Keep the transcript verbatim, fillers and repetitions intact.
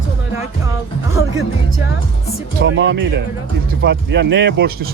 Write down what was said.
Olarak al- algılayacağım. Spor Tamamıyla yapıyorum. İltifat. Ya neye borçlusun?